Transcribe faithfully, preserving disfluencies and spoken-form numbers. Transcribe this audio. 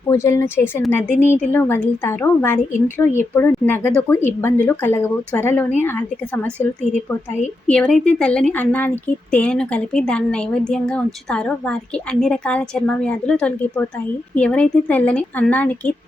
పూజలను చేసి నది నీటిలో వదులుతారో వారి ఇంట్లో ఎప్పుడూ నగదుకు ఇబ్బందులు కలగవు. త్వరలోనే ఆర్థిక సమస్యలు తీరిపోతాయి. ఎవరైతే తెల్లని అన్నానికి తేనెను కలిపి దాన్ని నైవేద్యంగా ఉంచుతారో వారికి అన్ని రకాల చర్మ వ్యాధులు తొలగిపోతాయి. ఎవరైతే తెల్లని అన్నానికి.